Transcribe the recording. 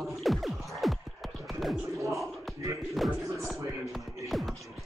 Can I put swaying like.